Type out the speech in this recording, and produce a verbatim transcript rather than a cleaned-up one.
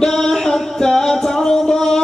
حتى ترضى.